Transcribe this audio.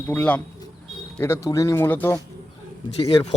তুললাম, এটা তুলিনি মূলত যে এর।